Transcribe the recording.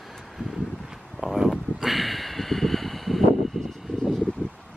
Ja, ja.